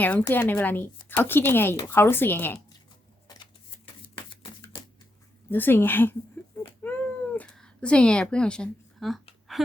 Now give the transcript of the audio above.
เพื่อนๆในเวลานี้ เขาคิดยังไงอยู่ เขารู้สึกยังไง รู้สึกยังไง รู้สึกยังไงเพื่อนของฉันฮะ?